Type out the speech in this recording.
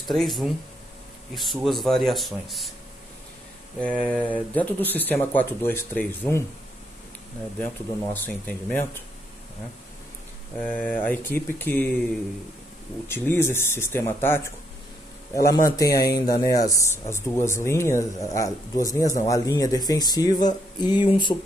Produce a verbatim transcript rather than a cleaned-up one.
Três um e suas variações. É, dentro do sistema quatro dois três um, né, dentro do nosso entendimento, né, é, a equipe que utiliza esse sistema tático, ela mantém ainda, né, as, as duas linhas, a, duas linhas não, a linha defensiva e um